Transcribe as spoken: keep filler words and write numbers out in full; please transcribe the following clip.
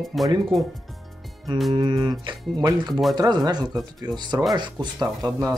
Малинку. М-м- малинка бывает разная, знаешь, вот когда ты ее срываешь с куста, вот одна.